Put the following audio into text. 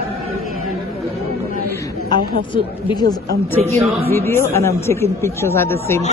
I have to, because I'm taking video and I'm taking pictures at the same